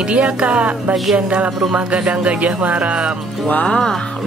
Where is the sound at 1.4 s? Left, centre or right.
Centre.